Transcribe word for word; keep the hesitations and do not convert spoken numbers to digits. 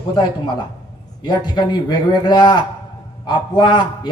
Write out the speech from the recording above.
शपथ आहे तुम्हाला, या ठिकाणी वेगवेगळ्या अफवा.